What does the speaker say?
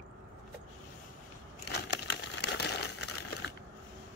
(no speech)